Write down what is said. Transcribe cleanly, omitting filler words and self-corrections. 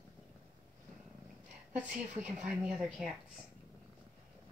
Let's see if we can find the other cats.